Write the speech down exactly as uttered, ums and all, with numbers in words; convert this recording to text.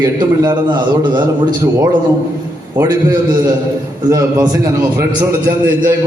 எட்டு மணி நேரம் தான். அதோட வேலை முடிச்சுட்டு ஓடணும். ஓடி போய் அந்த இந்த பசங்க நம்ம ஃப்ரெண்ட்ஸோட சேர்ந்து என்ஜாய்.